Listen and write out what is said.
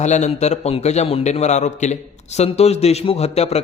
झाल्यानंतर पंकजा मुंडेंवर आरोप केले. संतोष देशमुख हत्या.